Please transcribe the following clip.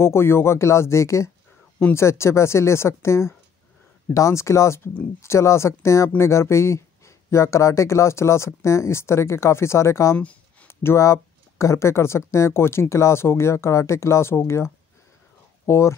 को योगा क्लास दे के उनसे अच्छे पैसे ले सकते हैं। डांस क्लास चला सकते हैं अपने घर पे ही, या कराटे क्लास चला सकते हैं। इस तरह के काफ़ी सारे काम जो है आप घर पे कर सकते हैं। कोचिंग क्लास हो गया, कराटे क्लास हो गया। और।